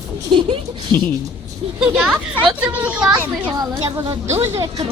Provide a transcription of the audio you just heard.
Оце був класний голос. Це було дуже круто.